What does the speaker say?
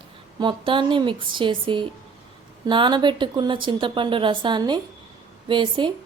మొత్తాన్ని మిక్స్ చేసి నానబెట్టుకున్న చింతపండు రసాన్ని వేసి.